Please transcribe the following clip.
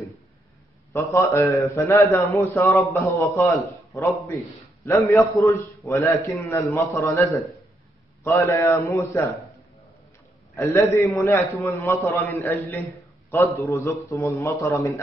فنادى موسى ربه وقال: ربي لم يخرج ولكن المطر نزل. قال: يا موسى، الذي منعتم المطر من أجله قد رزقتم المطر من.